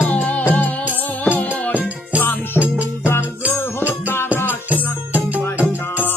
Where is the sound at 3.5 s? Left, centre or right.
Left.